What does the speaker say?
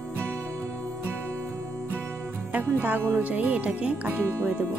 এখন দাগ অনুযায়ী এটাকে কাটিং করে দেব।